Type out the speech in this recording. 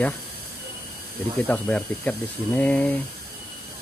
Ya. Jadi kita harus bayar tiket di sini.